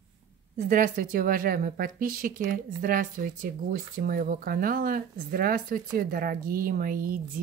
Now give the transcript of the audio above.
Здравствуйте, уважаемые подписчики, здравствуйте, гости моего канала, здравствуйте, дорогие мои